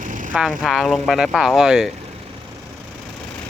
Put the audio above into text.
ข้างทางลงไปในป่าอ้อย